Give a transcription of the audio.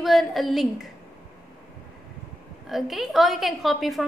A link. Okay, or you can copy from